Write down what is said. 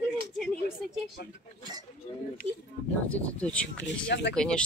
Ну, вот этот очень красивый, конечно.